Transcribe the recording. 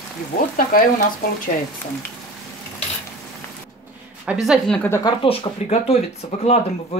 И вот такая у нас получается. Обязательно, когда картошка приготовится, выкладываем